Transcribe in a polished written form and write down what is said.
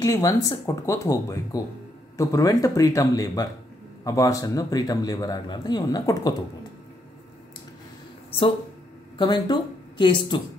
Once ಕೊಟ್ಕೋತ ಹೋಗಬೇಕು to prevent preterm labour. ಅಬಾರ್ಷನ್ನು preterm labour ಆಗಲಾರ್ದ ಇವನ್ನ ಕೊಟ್ಕೋತ ಹೋಗ್ಬೋದು. So coming to case 2.